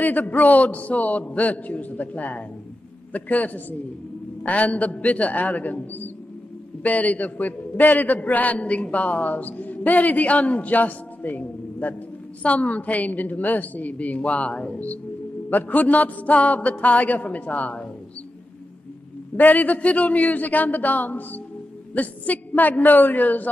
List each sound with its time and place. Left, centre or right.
0.0 s a man's voice: left
19.3 s a man's voice: left